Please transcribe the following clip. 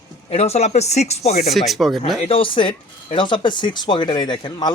এটা হচ্ছে আপনার 6 পকেটের। 6 pocket না? এটাও সেট, এটা হচ্ছে আপনার 6 পকেটের। এই দেখেন।